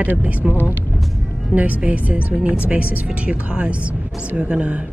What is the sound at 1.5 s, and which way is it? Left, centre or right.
Speech, right.